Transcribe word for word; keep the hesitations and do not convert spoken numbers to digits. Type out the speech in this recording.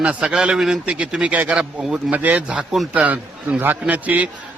सगळ्याला विनंती की तुम्ही काय करा, म्हणजे झाकून झाकण्याची.